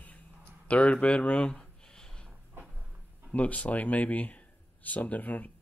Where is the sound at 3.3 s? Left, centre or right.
Left.